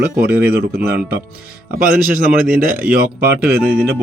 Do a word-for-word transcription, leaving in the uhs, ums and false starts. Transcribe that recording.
Courier ചെയ്ത് കൊടുക്കുന്നതാണ് കേട്ടോ. അപ്പോൾ അതിനുശേഷം നമ്മൾ ഇതിന്റെ യോക്ക് പാർട്ട് വരുന്നത് ഇതിന്റെ.